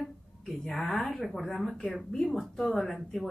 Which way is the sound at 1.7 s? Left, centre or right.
Centre.